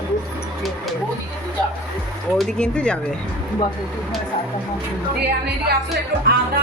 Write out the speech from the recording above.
বৌদি কিন্তু যাবে। দিয়ে আমি এদিকে আসো একটু আদা।